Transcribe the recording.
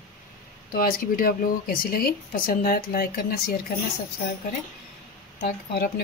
तो आज की वीडियो आप लोगों को कैसी लगी, पसंद आए तो लाइक करना, शेयर करना, सब्सक्राइब करें ताकि और अपने।